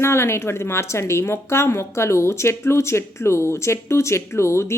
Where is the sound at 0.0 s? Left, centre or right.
Left.